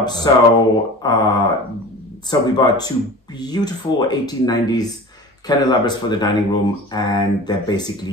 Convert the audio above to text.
So we bought two beautiful 1890s candelabras for the dining room, and they're basically